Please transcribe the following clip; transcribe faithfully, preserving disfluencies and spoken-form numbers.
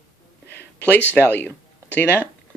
Place value. See that?